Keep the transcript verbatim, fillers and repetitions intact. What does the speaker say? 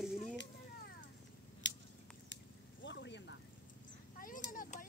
வெளியே.